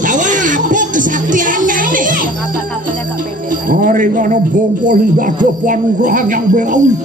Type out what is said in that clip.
Tawang apa kesaktiannya ini? Aringana bongkol dada panugrahan Hyang Berawi.